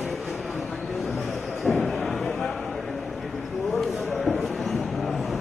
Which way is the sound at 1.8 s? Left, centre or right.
Centre.